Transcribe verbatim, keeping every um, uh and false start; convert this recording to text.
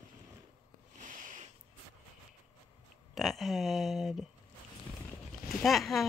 That had, did that have?